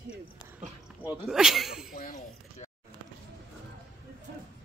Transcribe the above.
Well, this is like a flannel jacket.